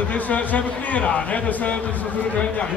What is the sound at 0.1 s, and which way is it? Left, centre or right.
A man's voice, left.